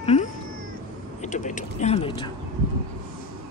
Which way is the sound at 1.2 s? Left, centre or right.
Left.